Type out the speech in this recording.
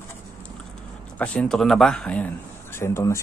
Nakasentro na ba? Ayan. Nakasentro na.